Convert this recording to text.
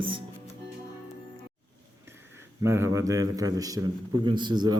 Merhaba değerli kardeşlerim. Bugün sizlere